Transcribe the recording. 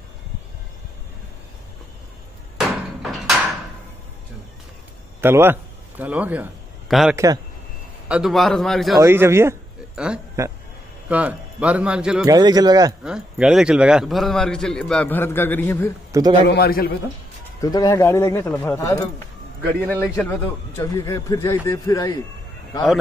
तलवा? तलवा क्या? कहाँ रखा? तो बाहर से मार के चल। और ये जब ये? हैं? कहाँ? भारत मार के चल। गाड़ी लेके चलबेगा? हैं? गाड़ी लेके चलबेगा? तो भरत मार के चल, भरत का करिए फिर? तू तो तलवा मार के चलबे तो? तू तो कहा गाड़ी लेके नहीं चला भरत। हाँ, तो गाड़ी नहीं लेके चलबे तो चाबी के फिर जाई दे, फिर आई। और।